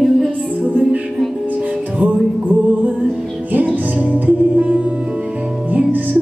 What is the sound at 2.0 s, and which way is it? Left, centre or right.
Music, right.